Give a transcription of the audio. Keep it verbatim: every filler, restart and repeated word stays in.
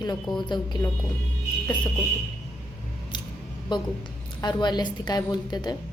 नको, जाऊ की नको, कसं करू बघू. आरू आली असती काय बोलते तर.